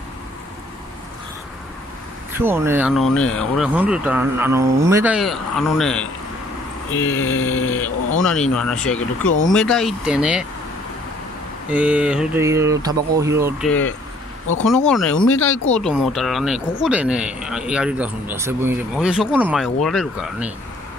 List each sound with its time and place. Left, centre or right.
2.3 s speech: centre
7.1 s speech: left
8.2 s speech: centre
11.7 s speech: centre
13.7 s speech: centre
15.1 s speech: left
15.7 s speech: centre